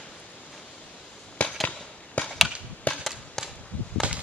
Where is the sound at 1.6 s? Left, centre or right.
Left.